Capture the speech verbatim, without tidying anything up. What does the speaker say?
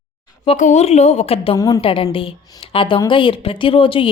ఒక ఊర్లో ఒక దొంగ ఉంటాడండి. ఆ దొంగ ప్రతిరోజు.